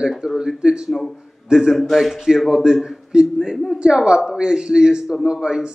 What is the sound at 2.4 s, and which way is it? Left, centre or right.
Speech, centre.